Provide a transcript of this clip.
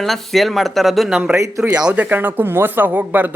Sale ಮಾಡ್ತಾ ಇರೋದು. ನಮ್ಮ ರೈತರು ಯಾವುದೇ ಕಾರಣಕ್ಕೂ ಮೋಸ ಹೋಗ್ಬಾರ್ದು.